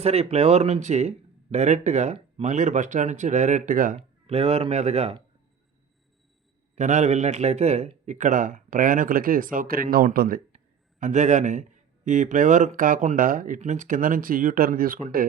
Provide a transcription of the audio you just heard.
సరే, ఈ ఫ్లైఓవర్ నుంచి డైరెక్ట్గా మంగళగిరి బస్టాండ్ నుంచి డైరెక్ట్గా ఫ్లైఓవర్ మీదుగా తెనాలి వెళ్ళినట్లయితే ఇక్కడ ప్రయాణికులకి సౌకర్యంగా ఉంటుంది. అంతేగాని ఈ ఫ్లైఓవర్ కాకుండా ఇటు నుంచి కింద నుంచి యూటర్న్ తీసుకుంటే.